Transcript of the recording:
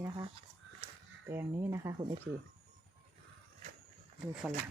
นะคะ แปลงนี้นะคะคุณ FC ดูฝรั่ง